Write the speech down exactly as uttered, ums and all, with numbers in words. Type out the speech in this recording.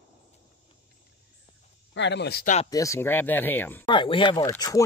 All right, I'm gonna stop this and grab that ham. All right, we have our twenty.